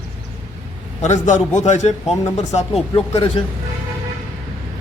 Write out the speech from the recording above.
અરજદાર ઊભો થાય છે, ફોર્મ નંબર 7નો ઉપયોગ કરે છે.